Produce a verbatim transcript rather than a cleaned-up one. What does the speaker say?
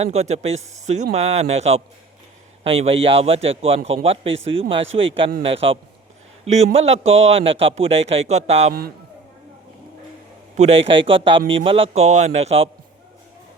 ท่านก็จะไปซื้อมานะครับ ให้ไวยาวัจกรของวัดไปซื้อมาช่วยกันนะครับ ลืมมะละกอนะครับ ผู้ใดใครก็ตาม ผู้ใดใครก็ตามมีมะละกอนะครับ